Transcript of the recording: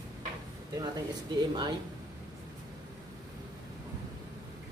Ito yung ating HDMI.